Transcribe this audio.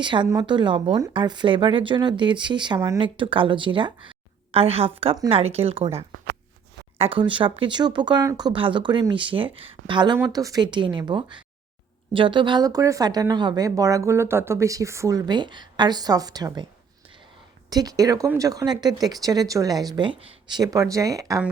স্বাদ মতো লবণ আর ফ্লেভারের জন্য দিয়েছি সামান্য একটু কালো জিরা আর হাফ কাপ নারিকেল কোড়া। এখন সব কিছু উপকরণ খুব ভালো করে মিশিয়ে ভালো মতো ফেটিয়ে নেব। যত ভালো করে ফাটানো হবে বড়াগুলো তত বেশি ফুলবে আর সফট হবে। ঠিক এরকম যখন একটা টেক্সচারে চলে আসবে সে পর্যায়ে আমরা